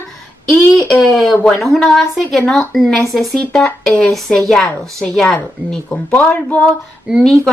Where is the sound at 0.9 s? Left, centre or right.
Centre; by 6.6 s left.